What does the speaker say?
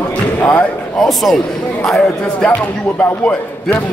All right. Also, I had just got on you about what? Devin.